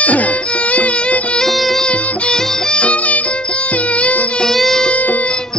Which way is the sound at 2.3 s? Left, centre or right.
Left.